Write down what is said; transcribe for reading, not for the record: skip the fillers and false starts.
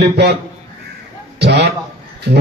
చాలా.